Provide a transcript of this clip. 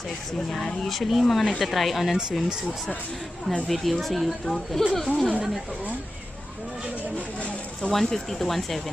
Sexy niya. Usually, yung mga nagtatry on ng swimsuits na video sa YouTube. Ganito. Ito, ang ganda nito, oh. So, 150 to 170.